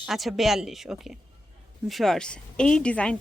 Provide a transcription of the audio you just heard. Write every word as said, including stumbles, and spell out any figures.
আচ্ছা, বিয়াল্লিশ, ওকে। ভিউয়ার্স, এই ডিজাইনটা।